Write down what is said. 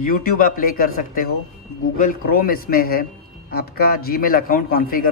YouTube आप play कर सकते हो, गूगल क्रोम इसमें है, आपका Gmail account configure.